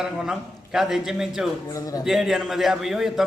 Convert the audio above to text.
అనుకున్నాం. కాదు ఇంచుమించు 7, 8, 50.